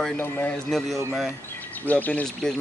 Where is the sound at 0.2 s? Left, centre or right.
Left.